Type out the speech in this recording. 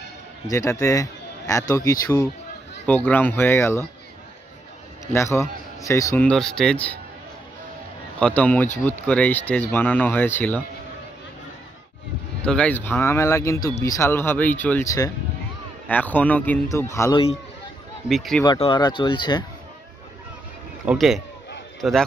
যেটাতে এত কিছু প্রোগ্রাম হয়ে গেল। দেখো সেই সুন্দর স্টেজ, কত মজবুত করে এই স্টেজ বানানো হয়েছিল। তো গাইজ, ভাঙা মেলা কিন্তু বিশালভাবেই চলছে, এখনও কিন্তু ভালোই বিক্রি বাটোয়ারা চলছে। ওকে, তো দেখো।